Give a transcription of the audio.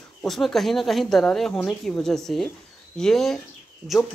उसमें कहीं ना कहीं दरारें होने की वजह से ये जो।